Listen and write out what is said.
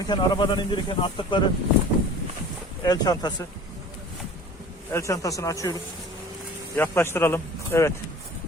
Arabadan indirirken attıkları el çantası. El çantasını açıyoruz. Yaklaştıralım. Evet.